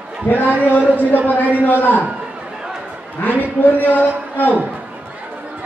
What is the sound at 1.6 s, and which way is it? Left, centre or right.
Speech, left.